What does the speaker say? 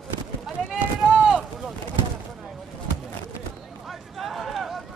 ¡Dale, negro!